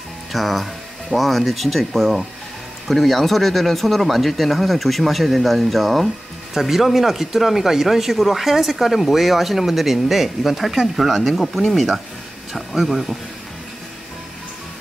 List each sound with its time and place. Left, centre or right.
0.3 s speech: centre